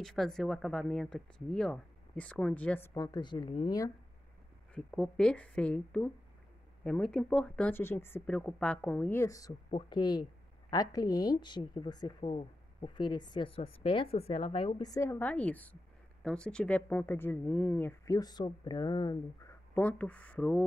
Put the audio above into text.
De fazer o acabamento aqui, ó, escondi as pontas de linha, ficou perfeito. É muito importante a gente se preocupar com isso, porque a cliente que você for oferecer as suas peças, ela vai observar isso. Então, se tiver ponta de linha, fio sobrando, ponto frouxo,